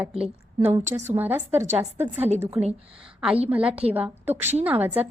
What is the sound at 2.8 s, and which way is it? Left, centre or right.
A woman's voice, centre.